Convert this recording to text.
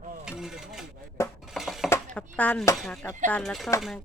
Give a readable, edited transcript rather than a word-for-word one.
กัปตันค่ะกัปตันแล้วก็แมง